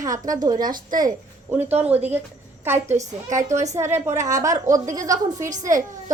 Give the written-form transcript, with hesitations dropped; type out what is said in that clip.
হাতটা ধরে আসতে উনি তখন ওইদিকে কাইতে হইছে, আরে পরে আবার ওর দিকে যখন ফিরছে।